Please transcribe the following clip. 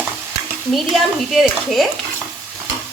Medium হিটে রেখে।